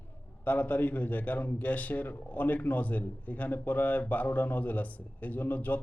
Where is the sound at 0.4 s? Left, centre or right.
Left.